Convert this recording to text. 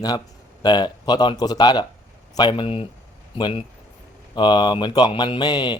นะครับ แต่พอตอนกดสตาร์ทอะไฟมันเหมือนกล่องมันไม่